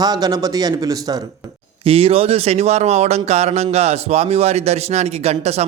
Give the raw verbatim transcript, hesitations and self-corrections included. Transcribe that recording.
మహాగణపతి అని పిలుస్తారు. ఈరోజు శనివారం అవడం కారణంగా స్వామివారి దర్శనానికి గంట సమయం.